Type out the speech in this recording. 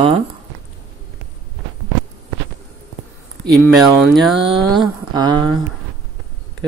Emailnya.